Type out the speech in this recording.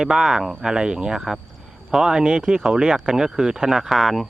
บ้างอะไรอย่างเงี้ยครับ เพราะอันนี้ที่เขาเรียกกันก็คือธนาคาร